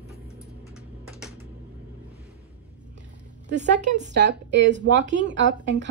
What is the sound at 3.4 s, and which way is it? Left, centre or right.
A woman's voice, right.